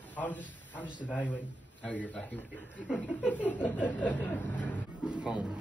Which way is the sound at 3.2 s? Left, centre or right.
Centre.